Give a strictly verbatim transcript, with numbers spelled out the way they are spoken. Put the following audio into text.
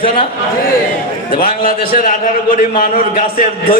না? বাংলাদেশের আঠারো কোটি মানুষ গাছের।